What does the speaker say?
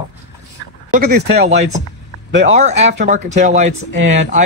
Look at these tail lights. They are aftermarket tail lights, and I